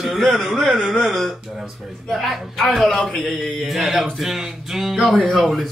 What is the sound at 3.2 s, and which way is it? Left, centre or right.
Music, centre.